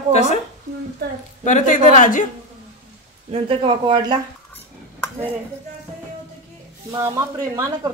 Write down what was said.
कसं? परत एकदा राजीव. नंतर कवा वाढला मामा प्रेमानं.